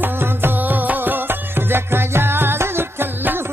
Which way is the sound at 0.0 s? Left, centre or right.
Right.